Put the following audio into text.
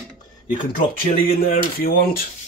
You can drop chilli in there if you want.